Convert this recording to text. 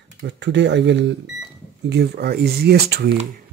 But today I will give a easiest way.